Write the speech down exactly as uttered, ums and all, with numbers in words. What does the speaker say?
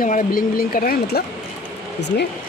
हमारा blink blink कर रहा है, मतलब इसमें।